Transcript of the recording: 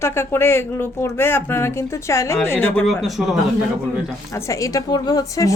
টাকা করে এগুলো পড়বে, আপনারা কিন্তু চাইলে নিয়ে নিতে আর এটা পড়বে আপনার 16,000 টাকা পড়বে এটা। আচ্ছা, এটা পড়বে হচ্ছে।